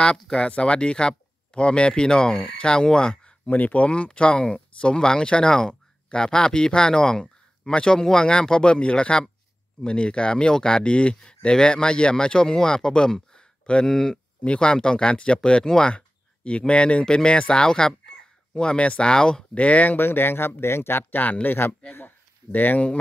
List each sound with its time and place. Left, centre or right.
0.0 s speech: centre
3.4 s speech: left; by 19.4 s centre
19.5 s speech: left
20.0 s speech: left
21.2 s speech: left